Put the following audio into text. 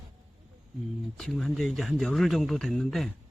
지금 현재 이제 한 열흘 정도 됐는데.